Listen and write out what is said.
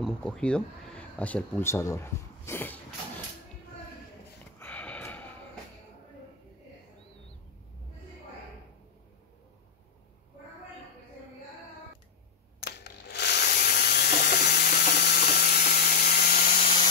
Hemos cogido hacia el pulsador.